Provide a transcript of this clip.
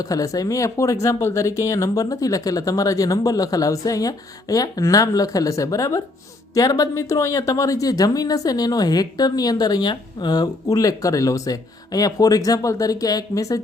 લખેલ હશે. મેં ફોર એક્ઝામ્પલ તરીકે અહીંયા નંબર નથી લખેલા, તમારા જે નંબર લખેલા હશે અહીંયા નામ લખેલ હશે, બરાબર. ત્યારબાદ મિત્રો, અહીંયા તમારી જે જમીન હશે ને એનો હેક્ટરની અંદર અહીંયા ઉલ્લેખ કરેલો હશે. અહીંયા ફોર એક્ઝામ્પલ તરીકે એક મેસેજ.